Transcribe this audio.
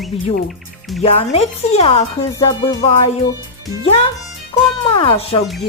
Б'ю, я не цвяхи забиваю, я комашок.